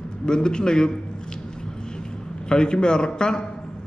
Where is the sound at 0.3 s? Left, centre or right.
Left.